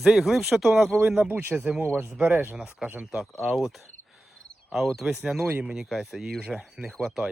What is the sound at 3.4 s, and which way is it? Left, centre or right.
Speech, centre.